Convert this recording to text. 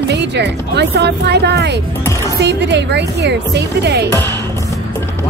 Major. Oh, I saw it fly by. Save the day right here. Save the day.